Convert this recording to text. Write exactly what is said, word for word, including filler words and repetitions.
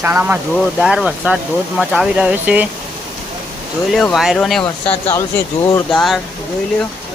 મહેસાણામાં જોરદાર વરસાદ ધોધ મચાવી રહ્યો છે. જોઈ લ્યો, વાયરો ને વરસાદ ચાલુ છે જોરદાર, જોઈ લ્યો.